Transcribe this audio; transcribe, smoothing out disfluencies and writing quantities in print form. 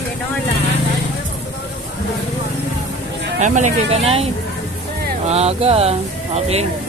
Tinola. Ay, malengke ka, Nay. Aga. Okay.